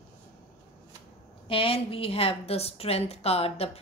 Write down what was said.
And we have the Strength card, the